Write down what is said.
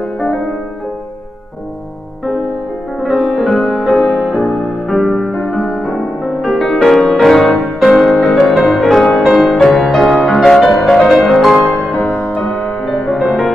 (no speech)